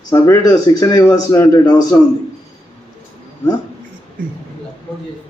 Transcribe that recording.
Separate శిక్షణ ఇవ్వాల్సినటువంటి అవసరం ఉంది. ఆ?